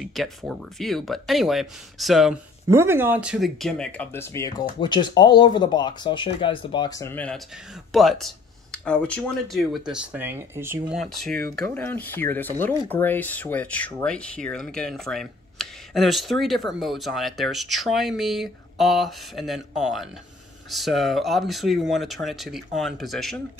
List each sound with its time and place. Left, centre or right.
0.0 s speech: centre